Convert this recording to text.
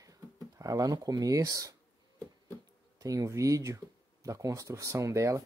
Tá lá no começo tem o vídeo da construção dela.